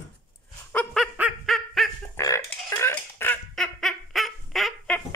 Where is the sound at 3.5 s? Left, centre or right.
Centre.